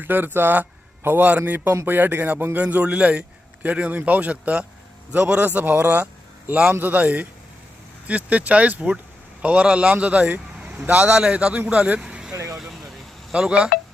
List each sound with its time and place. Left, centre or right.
0.0 s a man's voice: right
6.5 s a man's voice: centre
6.7 s a man's voice: right
12.3 s vehicle: right
13.3 s a man's voice: centre